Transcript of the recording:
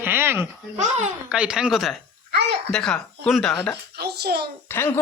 ঠ্যাং কাই, ঠ্যাং কোথায়? দেখা, কোনটা এটা? ঠ্যাং।